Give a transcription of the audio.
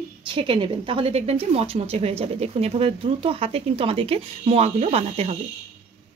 ছেঁকে নেবেন, তাহলে দেখবেন যে মচমচে হয়ে যাবে। দেখুন এভাবে দ্রুত হাতে কিন্তু আমাদেরকে মোয়াগুলো বানাতে হবে।